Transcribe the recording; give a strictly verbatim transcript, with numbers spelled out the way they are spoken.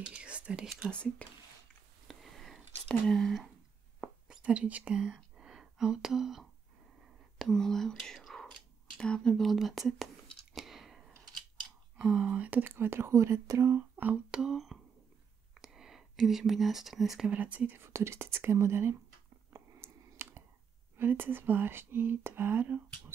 Starých klasik. Staré, stařičké auto, tomuhle už dávno bylo dvacet. A je to takové trochu retro auto, i když možná se to dneska vrací, ty futuristické modely. Velice zvláštní tvar.